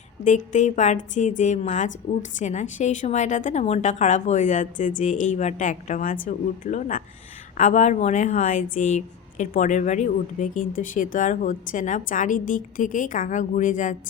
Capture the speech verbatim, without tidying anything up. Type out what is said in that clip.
দেখতেই পারছি যে মাছ উঠছে না, সেই সময়টাতে না মনটা খারাপ হয়ে যাচ্ছে যে এইবারটা একটা মাছও উঠলো না। আবার মনে হয় যে এর পরের বারই উঠবে, কিন্তু সে তো আর হচ্ছে না। চারিদিক থেকেই কাকা ঘুরে যাচ্ছে।